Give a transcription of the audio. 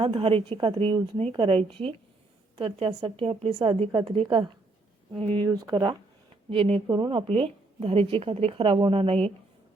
धारेची कात्री यूज नाही करायची, तर त्यासाठी आपली साधी कात्री यूज करा, जेणेकरून आपली धारेची कात्री खराब होणार नाही.